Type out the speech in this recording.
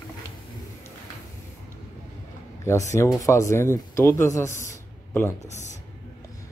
E assim eu vou fazendo em todas as plantas.